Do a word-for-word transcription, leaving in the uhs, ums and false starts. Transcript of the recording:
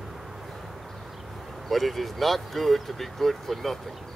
But it is not good to be good for nothing.